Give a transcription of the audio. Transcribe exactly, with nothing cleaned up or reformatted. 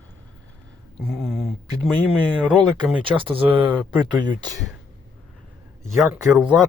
М, Під моїми роликами часто запитують, як керувати.